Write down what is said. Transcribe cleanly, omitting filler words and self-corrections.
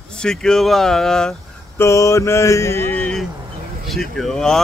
शिकवा तो नहीं शिकवा.